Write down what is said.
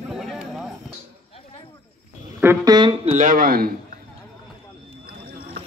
15-11.